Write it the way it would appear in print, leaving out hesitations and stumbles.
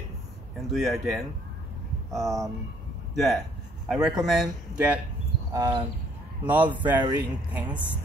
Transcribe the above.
And do it again. Yeah, I recommend get not very intense.